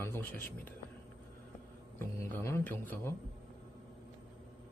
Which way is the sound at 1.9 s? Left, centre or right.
Centre.